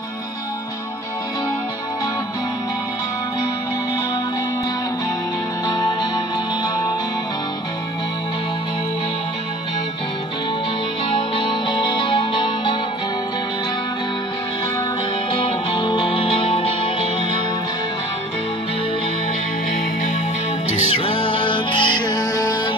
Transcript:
Disruption.